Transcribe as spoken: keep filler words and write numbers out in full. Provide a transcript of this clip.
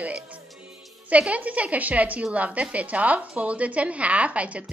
It. So you're going to take a shirt you love the fit of, fold it in half. I took